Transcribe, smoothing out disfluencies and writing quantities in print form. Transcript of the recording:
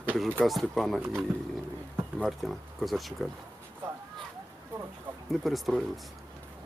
Рижука Степана і Мартіна Козарчука. Не перестроїлися.